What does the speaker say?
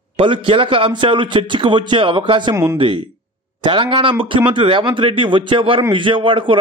పలు కీలక అంశాలు చర్చకు వచ్చే అవకాశం ఉంది. తెలంగాణ ముఖ్యమంత్రి రేవంత్ రెడ్డి వచ్చే వారం విజయవాడకు.